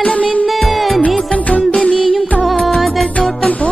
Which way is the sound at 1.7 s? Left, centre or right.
Left.